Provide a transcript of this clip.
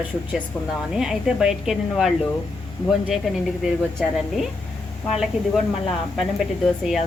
Shoot చేసుకుందామని. అయితే బయటికి వెళ్ళిన వాళ్ళు భోంచేయక ఇంటికి తిరిగి వచ్చారండి. వాళ్ళకి ఇదిగోండి మళ్ళీ పెనం పెట్టి దోశ వేయాల్సి.